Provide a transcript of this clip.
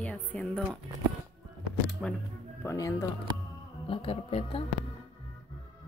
Haciendo, bueno, poniendo la carpeta.